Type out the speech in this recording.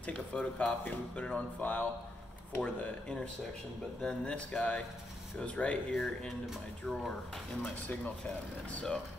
Take a photocopy, we put it on file for the intersection, but then this guy goes right here into my drawer in my signal cabinet. So.